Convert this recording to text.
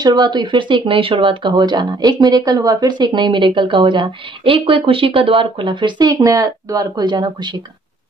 शुरुआत हुई, फिर से एक नई शुरुआत का हो जाना। एक मिरेकल हुआ, फिर से एक नई मिरेकल का हो जाना। एक कोई खुशी का द्वार खुला, फिर से एक नया द्वार खुल जाना खुशी का।